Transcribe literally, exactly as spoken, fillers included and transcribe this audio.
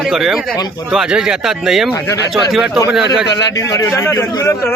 કર્યો એમ તો હાજર રહેતા જ નહીં એમ. આ ચોથી વાર તો પણ તલાટી કર્યો, ડીડીઓ કર્યો.